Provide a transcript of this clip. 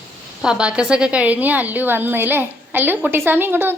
അബാക്കസൊക്കെ കഴിഞ്ഞ് അല്ലു വന്ന് അല്ലേ? അല്ലു കുട്ടിസ്വാമി ഇങ്ങോട്ട്.